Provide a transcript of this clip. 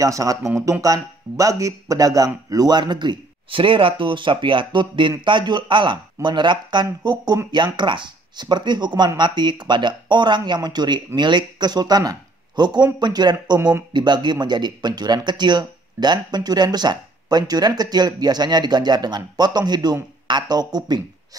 Yang sangat menguntungkan bagi pedagang luar negeri. Sri Ratu Safiatuddin Tajul Alam menerapkan hukum yang keras, seperti hukuman mati kepada orang yang mencuri milik kesultanan. Hukum pencurian umum dibagi menjadi pencurian kecil dan pencurian besar. Pencurian kecil biasanya diganjar dengan potong hidung atau kuping.